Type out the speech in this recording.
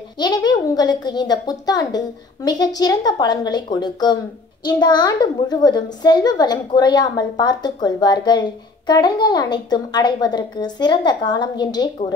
எனவே உங்களுக்கு இந்த புத்தாண்டு மிகச்சிறந்த பலன்களை கொடுக்கும். இந்த ஆண்டு முழுவதும் செல்வ வளம் குறையாமல் பார்த்து கொள்வார்கள். கடன்கள் அனைத்தும் அடைவதற்கு சிறந்த காலம் என்றே கூற.